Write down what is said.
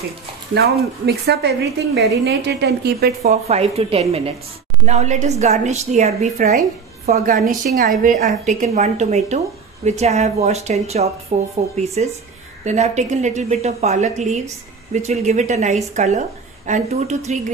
Now mix up everything, marinate it and keep it for 5 to 10 minutes. Now let us garnish the Arbi fry. For garnishing, I have taken one tomato, which I have washed and chopped 4 pieces. Then I have taken a little bit of palak leaves, which will give it a nice color, and 2 to 3